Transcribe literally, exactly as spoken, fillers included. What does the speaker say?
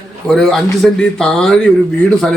ഒരു അഞ്ച് സെന്റ് താഴെ ഒരു വീട് സ്ഥലം.